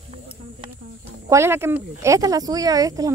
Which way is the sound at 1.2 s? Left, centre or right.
Centre.